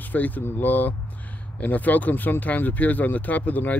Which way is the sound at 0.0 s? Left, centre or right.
Left.